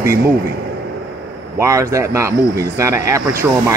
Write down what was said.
Be moving. Why is that not moving? It's not an aperture on my